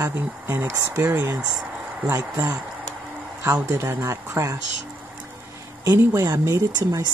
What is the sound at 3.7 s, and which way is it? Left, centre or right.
Speech, right.